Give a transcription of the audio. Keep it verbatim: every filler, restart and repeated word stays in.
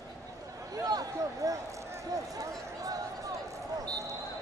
Let's go, yeah. Let's go.